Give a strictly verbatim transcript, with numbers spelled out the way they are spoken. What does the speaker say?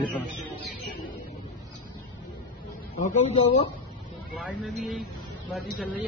आपका भी क्या हुआ? भाई में भी यही बात चल रही है।